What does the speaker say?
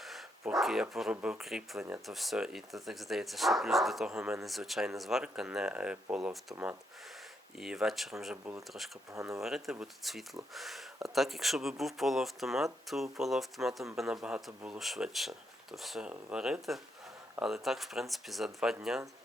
Поки я поробив кріплення, то все, і то так здається, що плюс до того в мене звичайна зварка, не полуавтомат. І вечором вже було трошки погано варити, бо тут світло. А так, якщо би був полуавтомат, то полуавтоматом би набагато було швидше то все варити. Але так, в принципі, за 2 дня.